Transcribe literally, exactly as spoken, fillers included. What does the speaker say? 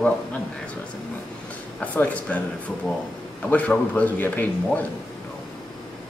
Well, not in Xbox anymore. I feel like it's better than football. I wish rugby players would get paid more than, you know.